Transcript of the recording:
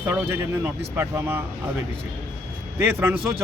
સ્થળો છે જેમને નોટિસ પાઠવવામાં આવેલી છે. તે 300.